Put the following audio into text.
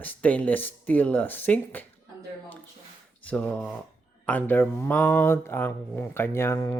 Stainless steel sink. Undermount siya. So, undermount ang kanyang